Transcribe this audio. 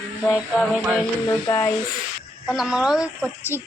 വരുന്നു ഗൈസ്. അപ്പം നമ്മൾ കൊച്ചി.